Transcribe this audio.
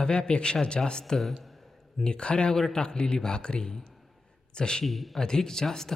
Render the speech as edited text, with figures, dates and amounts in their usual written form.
तव्यापेक्षा जास्त निखाऱ्यावर टाकलेली भाकरी जशी अधिक जास्त.